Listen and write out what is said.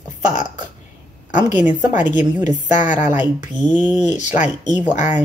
Fuck. I'm getting somebody giving you the side eye like, bitch, like evil eye.